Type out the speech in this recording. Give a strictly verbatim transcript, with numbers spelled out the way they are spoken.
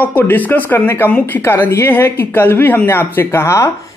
को डिस्कस करने का मुख्य कारण यह है कि कल भी हमने आपसे कहा।